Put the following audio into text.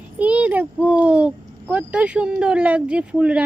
এই দেখো কত সুন্দর লাগছে ফুল।